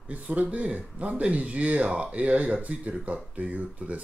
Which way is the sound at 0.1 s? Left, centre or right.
Right.